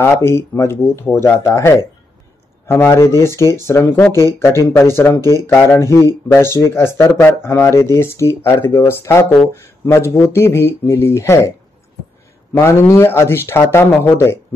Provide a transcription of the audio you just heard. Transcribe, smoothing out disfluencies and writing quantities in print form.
आप ही मजबूत हो जाता है। हमारे देश के श्रमिकों के कठिन परिश्रम के कारण ही वैश्विक स्तर पर हमारे देश की अर्थव्यवस्था को मजबूती भी मिली है। माननीय अधिष्ठाता महोदय,